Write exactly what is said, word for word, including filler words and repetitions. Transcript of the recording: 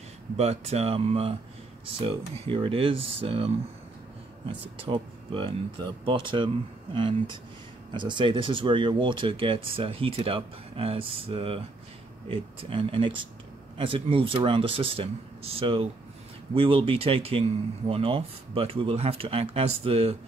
But um, uh, so here it is. Um, that's the top and the bottom, and as I say, this is where your water gets uh, heated up as uh, it and, and ex as it moves around the system. So we will be taking one off, but we will have to act as the